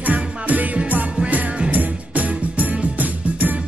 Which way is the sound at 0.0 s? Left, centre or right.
Right.